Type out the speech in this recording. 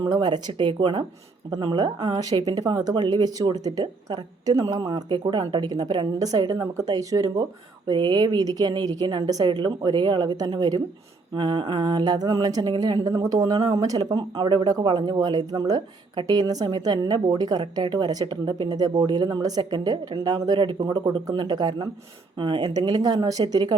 നമ്മൾ വരച്ചിട്ടേക്കുവാണ്. അപ്പം നമ്മൾ ആ ഷേപ്പിന്റെ ഭാഗത്ത് വള്ളി വെച്ച് കൊടുത്തിട്ട് കറക്റ്റ് നമ്മൾ ആ മാർക്കിൽ കൂടെ ആണ് അടിക്കുന്നത്. അപ്പോൾ രണ്ട് സൈഡും നമുക്ക് തയ്ച്ച് വരുമ്പോൾ ഒരേ വീതിക്ക് തന്നെ ഇരിക്കും, രണ്ട് സൈഡിലും ഒരേ അളവിൽ തന്നെ വരും. അല്ലാതെ നമ്മൾ വെച്ചിട്ടുണ്ടെങ്കിൽ രണ്ട് നമുക്ക് തോന്നണമാകുമ്പോൾ ചിലപ്പം അവിടെ ഇവിടെയൊക്കെ വളഞ്ഞു പോകാമല്ലോ. ഇത് നമ്മൾ കട്ട് ചെയ്യുന്ന സമയത്ത് തന്നെ ബോഡി കറക്റ്റായിട്ട് വരച്ചിട്ടുണ്ട്. പിന്നെ ഇത് ബോഡിയിൽ നമ്മൾ സെക്കൻഡ് രണ്ടാമതൊരു അടിപ്പും കൂടെ കൊടുക്കുന്നുണ്ട്. കാരണം എന്തെങ്കിലും കാരണവശാൽ ഇത്തിരി.